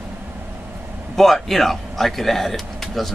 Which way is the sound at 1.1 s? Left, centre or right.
Centre.